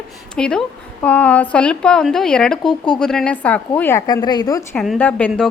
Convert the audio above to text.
ಇದು ಸ್ವಲ್ಪ ಒಂದು 2 ಕೂಗಿದ್ರೇ ಸಾಕು, ಯಾಕಂದರೆ ಇದು ಚೆಂದ.